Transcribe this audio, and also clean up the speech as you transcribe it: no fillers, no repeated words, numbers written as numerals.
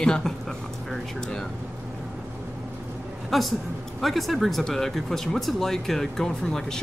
Very true. Yeah. I guess that brings up a good question. What's it like going from like a show?